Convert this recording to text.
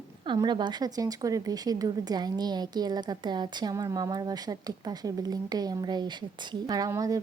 আমরা বাসা চেঞ্জ করে বেশি দূর যাইনি, একই এলাকাতে আছি। আমার মামার বাসার ঠিক পাশের বিল্ডিংটাই আমরা এসেছি। আর আমাদের